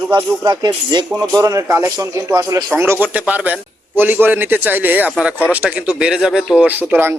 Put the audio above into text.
যোগাযোগ রাখে যে কোনো ধরনের কালেকশন কিন্তু আসলে সংগ্রহ করতে পারবেন। পলি করে নিতে চাইলে আপনারা খরচটা কিন্তু বেড়ে যাবে, তো সুতরাং।